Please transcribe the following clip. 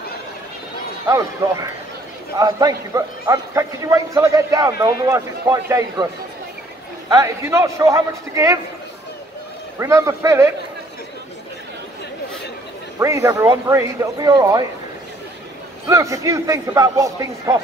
That was not. Thank you, but could you wait until I get down, though? Otherwise it's quite dangerous. If you're not sure how much to give, remember Philip. Breathe, everyone, breathe. It'll be all right. Look, if you think about what things cost